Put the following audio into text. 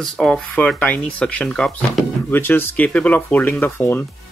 Of tiny suction cups, which is capable of holding the phone.